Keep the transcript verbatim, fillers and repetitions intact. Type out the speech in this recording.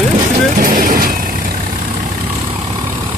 Gibi.